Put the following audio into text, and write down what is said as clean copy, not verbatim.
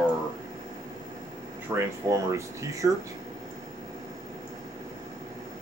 Our Transformers t-shirt.